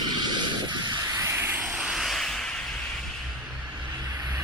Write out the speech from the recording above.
(no speech)